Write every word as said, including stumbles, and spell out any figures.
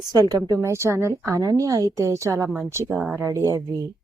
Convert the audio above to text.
Welcome to my channel. Ananya అయితే చాలా మంచిగా రెడీ అయ్యి.